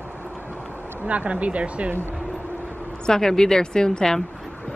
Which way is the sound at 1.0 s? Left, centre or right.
Right.